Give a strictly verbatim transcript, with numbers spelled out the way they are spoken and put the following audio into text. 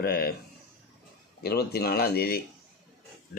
இருபத்தி நாலாம் தேதி.